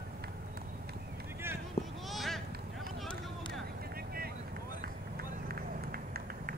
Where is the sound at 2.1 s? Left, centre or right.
Centre.